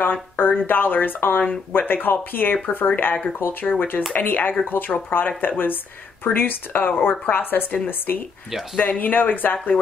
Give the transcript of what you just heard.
earned dollars on what they call PA preferred agriculture, which is any agricultural product that was produced or processed in the state, Yes. then you know exactly where